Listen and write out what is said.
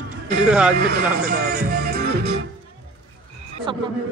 आज भी इतना मिला है। सबको।